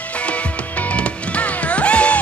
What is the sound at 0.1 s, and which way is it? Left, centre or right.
Music, left.